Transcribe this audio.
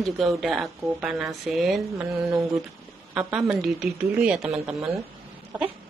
Juga udah aku panasin, menunggu mendidih dulu ya teman-teman. Oke.